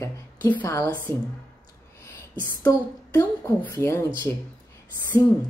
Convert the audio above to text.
Que fala assim: estou tão confiante? Sim.